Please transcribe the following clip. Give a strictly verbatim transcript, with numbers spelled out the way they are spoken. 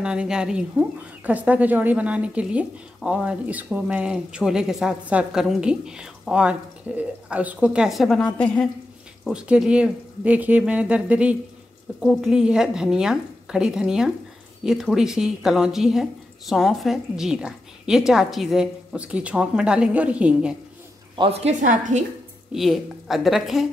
बनाने जा रही हूँ खस्ता कचौड़ी बनाने के लिए, और इसको मैं छोले के साथ सर्व करूँगी। और उसको कैसे बनाते हैं उसके लिए देखिए, मैंने दरदरी कूट ली है धनिया, खड़ी धनिया, ये थोड़ी सी कलौंजी है, सौंफ है, जीरा, ये चार चीज़ें उसकी छौंक में डालेंगे और हींग है, और उसके साथ ही ये अदरक है।